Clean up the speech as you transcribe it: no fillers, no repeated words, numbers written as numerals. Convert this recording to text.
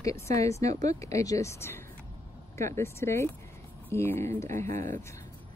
Pocket size notebook. I just got this today, and I have